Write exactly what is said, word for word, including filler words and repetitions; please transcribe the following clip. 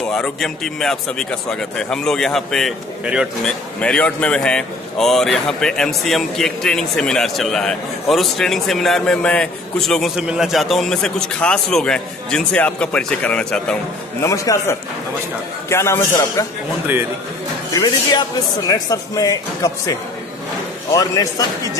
आरोग्यम team में आप सभी का स्वागत है। हम लोग यहाँ पे मैरियट में मैरियट में हैं और यहाँ पे एमसीएम की एक ट्रेनिंग सेमिनार चल रहा है और उस ट्रेनिंग सेमिनार में मैं कुछ लोगों से मिलना चाहता हूँ। उनमें से कुछ खास लोग हैं जिनसे आपका परिचय कराना चाहता हूँ। नमस्कार सर। नमस्कार। क्या नाम है सर आपका? मोहन त्रिवेदी। त्रिवेदी जी, आप इस नेट सर्फ में कब से हैं और नेट सर्फ की?